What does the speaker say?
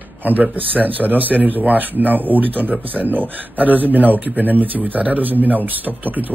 100%. So I don't see any reason why I should now hold it 100%. No, that doesn't mean I will keep enmity with her. That doesn't mean I will stop talking to